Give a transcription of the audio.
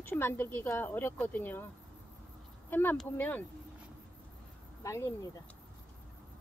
상추 만들기가 어렵거든요. 해만 보면 말립니다.